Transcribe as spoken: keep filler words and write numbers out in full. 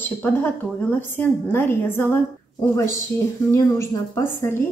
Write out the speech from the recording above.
Подготовила все, нарезала. Овощи мне нужно посолить.